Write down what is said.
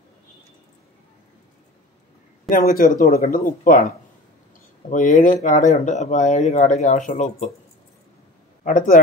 ഇനി നമുക്ക് ചേർത്ത് കൊടുക്കേണ്ടത് ഉപ്പാണ്. അപ്പോൾ 7 കാടയുണ്ട്. അപ്പോൾ ആ 7 കാടയ്ക്ക് ആവശ്യമുള്ള ഉപ്പ്. അടുത്തതായിട്ട്.